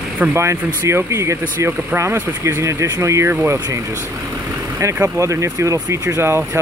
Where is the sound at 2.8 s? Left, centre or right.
Right.